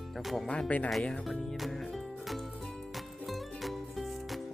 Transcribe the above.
เจ้าของบ้านไปไหนครับวันนี้นะฮะ